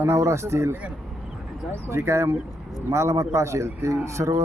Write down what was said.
जनावरं असतील, जी काय मालमत्ता असेल ती सर्व.